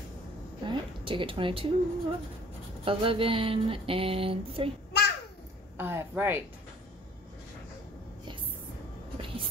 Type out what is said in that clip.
All right, ticket 22, 11, and 3. All right. Yes. What he